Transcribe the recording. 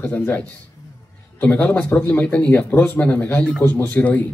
Καζαντζάκης. Το μεγάλο μας πρόβλημα ήταν η απρόσμενα μεγάλη κοσμοσυρροή.